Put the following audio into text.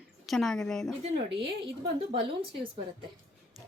ಚೆನ್ನಾಗಿದೆ ಇದು. ಇದು ನೋಡಿ, ಇದು ಬಂದು ಬಲೂನ್ ಸ್ಲೀವ್ಸ್ ಬರುತ್ತೆ.